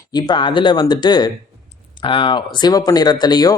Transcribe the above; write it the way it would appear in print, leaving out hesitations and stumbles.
இப்போ அதில் வந்துட்டு சிவப்பு நிறத்திலேயோ